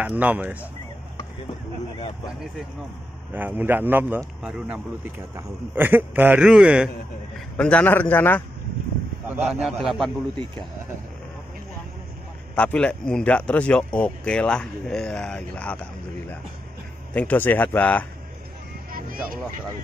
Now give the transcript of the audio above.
Enom wis. Ini sih enom. Nah, mundak enom toh. Baru 63 tahun. Baru ya. Rencana-rencana? Rencananya 83. Tapi lek mundak terus ya oke lah. Ya gila, alhamdulillah. Sing do sehat, Mbah. Insyaallah selalu.